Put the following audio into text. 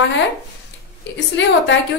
है, इसलिए होता है।